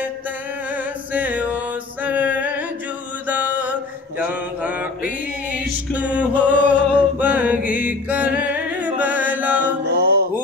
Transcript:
तन से वो सर जुदा, जहाँ इश्क हो वही करबला।